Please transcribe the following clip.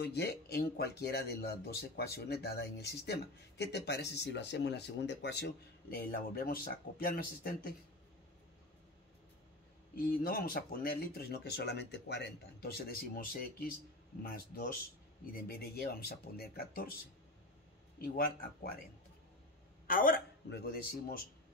Y en cualquiera de las dos ecuaciones dadas en el sistema. ¿Qué te parece si lo hacemos en la segunda ecuación? La volvemos a copiar, mi asistente. Y no vamos a poner litros, sino que solamente 40. Entonces decimos x más 2 y en vez de y vamos a poner 14 igual a 40. Ahora, luego decimos